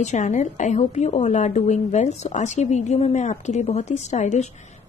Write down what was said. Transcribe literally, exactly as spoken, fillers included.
Channel. I hope you all are doing well. So आज के video में मैं आपके लिए बहुत ही स्टाइलिश।